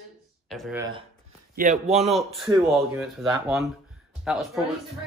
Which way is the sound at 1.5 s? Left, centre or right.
Right.